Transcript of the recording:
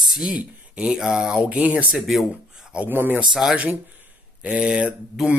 Se alguém recebeu alguma mensagem do